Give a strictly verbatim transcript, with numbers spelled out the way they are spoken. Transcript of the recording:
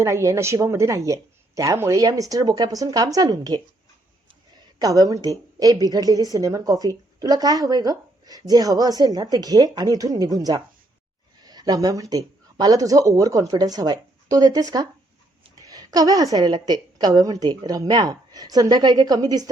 नाहीये, नशिबामध्ये नाहीये, त्यामुळे या मिस्टर बोक्यापासून काम चालून घे. काव्या म्हणते, ए बिघडलेली सिनेमन कॉफी, तुला काय हवंय ग? जे हवं असेल ना ते घे आणि इथून निघून जा. रम्या म्हणते, मला तुझा ओव्हर कॉन्फिडन्स हवाय, तो देतेस का? काव्या हसायला लागते. काव्या म्हणते, रम्या, संध्याकाळी काही कमी दिसत.